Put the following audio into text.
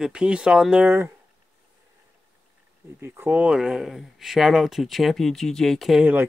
The piece on there. It'd be cool. And a shout out to Champion GJK. Like